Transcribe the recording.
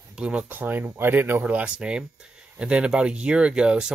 Bluma Klein. I didn't know her last name. And then about a year ago,